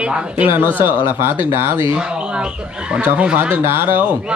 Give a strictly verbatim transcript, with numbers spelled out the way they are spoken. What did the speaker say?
Tức là nó sợ là phá tường đá gì? Bọn cháu không phá tường đá đâu.